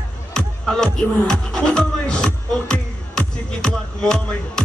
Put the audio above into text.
Alô? Os homens, ou quem se titular como homem,